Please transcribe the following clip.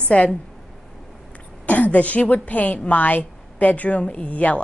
Said that she would paint my bedroom yellow.